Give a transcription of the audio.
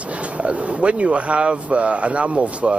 When you have an arm of